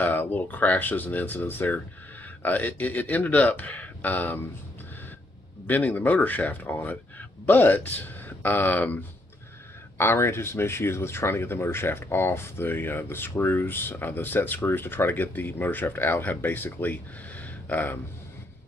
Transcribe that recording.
Little crashes and incidents there. It ended up bending the motor shaft on it, but I ran into some issues with trying to get the motor shaft off the screws, the set screws to try to get the motor shaft out had basically